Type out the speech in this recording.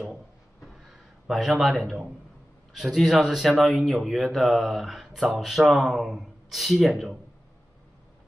晚上8点钟，实际上是相当于纽约的早上7点钟。